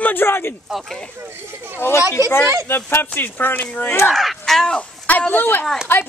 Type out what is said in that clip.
I'm a dragon! Okay. Oh, look, you burnt, the Pepsi's burning green. Ow! I blew it. I